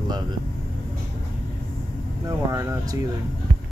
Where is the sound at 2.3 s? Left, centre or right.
Centre.